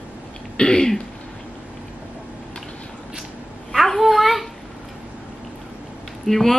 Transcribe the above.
I want. You want?